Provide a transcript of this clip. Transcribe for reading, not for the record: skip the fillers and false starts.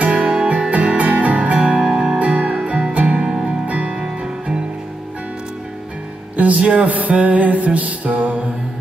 Is your faith restored?